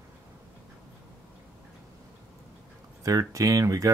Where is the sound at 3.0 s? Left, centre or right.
Right.